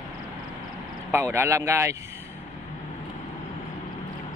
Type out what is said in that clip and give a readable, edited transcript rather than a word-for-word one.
Pau dalam guys.